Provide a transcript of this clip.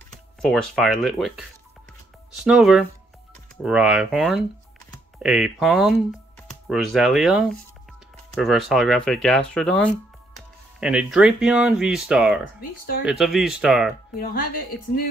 Forest Fire Litwick, Snover, Rhyhorn, Aipom, Roselia, Reverse Holographic Gastrodon, and a Drapion V-Star. V-Star. It's a V-Star. We don't have it. It's new.